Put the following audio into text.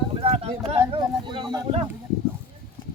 Hindi, maghanap na natin. Mabigat ito.